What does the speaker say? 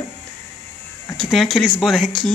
Aqui tem aqueles bonequinhos.